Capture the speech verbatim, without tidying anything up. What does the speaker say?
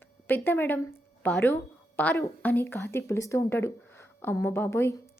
పెద్ద మేడం, పారు పారు అని కార్తీక్ పిలుస్తూ ఉంటాడు. అమ్మ బాబోయ్,